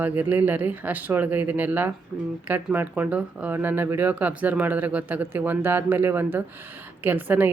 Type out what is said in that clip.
ಇರಲಿಲ್ಲ ರೀ. ಅಷ್ಟರೊಳಗೆ ಇದನ್ನೆಲ್ಲ ಕಟ್ ಮಾಡಿಕೊಂಡು ನನ್ನ ವಿಡಿಯೋಕ್ಕೆ ಅಬ್ಸರ್ವ್ ಮಾಡಿದ್ರೆ ಗೊತ್ತಾಗುತ್ತೆ, ಒಂದಾದಮೇಲೆ ಒಂದು ಕೆಲಸನ.